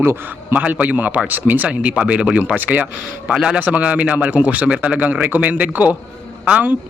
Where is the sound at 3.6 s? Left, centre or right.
Right.